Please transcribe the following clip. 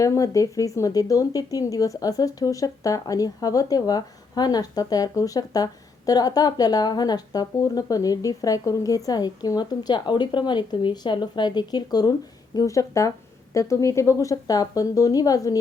मध्ये फ्रीजमध्ये 2 ते 3 दिवस असंच ठेवू शकता आणि हवं तेव्हा हा नाश्ता तयार करू शकता. तर आता आपल्याला हा नाश्ता पूर्णपणे डीप फ्राय करून घ्यायचा आहे किंवा तुमच्या आवडीप्रमाणे तुम्ही शॅलो फ्राय देखील करून घेऊ शकता. तर तुम्ही इथे बघू शकता, आपण दोन्ही बाजूनी.